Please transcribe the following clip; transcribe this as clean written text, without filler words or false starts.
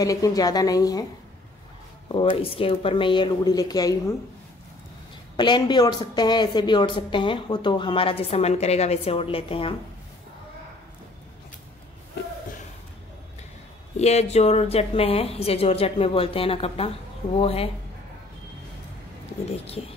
लेकिन ज़्यादा नहीं है। और इसके ऊपर मैं ये लुगड़ी लेके आई हूँ। प्लेन भी ओढ़ सकते हैं, ऐसे भी ओढ़ सकते हैं, वो तो हमारा जैसा मन करेगा वैसे ओढ़ लेते हैं हम। ये जॉर्जेट में है, इसे जॉर्जेट में बोलते हैं ना कपड़ा, वो है। ये देखिए।